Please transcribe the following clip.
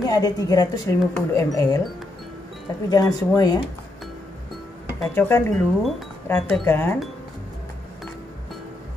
Ini ada 350 ml, tapi jangan semua ya. Kacaukan dulu, ratakan.